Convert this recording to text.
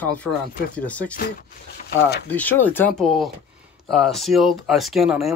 For around 50 to 60. The Shirley Temple sealed, I scanned on